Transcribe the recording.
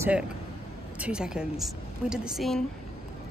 Took 2 seconds. We did the scene.